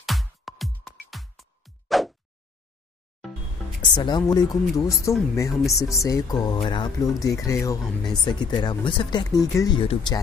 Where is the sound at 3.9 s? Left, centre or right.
Centre.